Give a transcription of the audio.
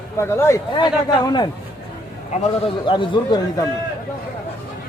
পাগল, এই, কাকা শুনেন। আমার কথা আমি জোর করে নিতাম না।